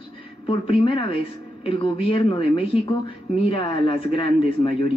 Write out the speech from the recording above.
Por primera vez, el gobierno de México mira a las grandes mayorías.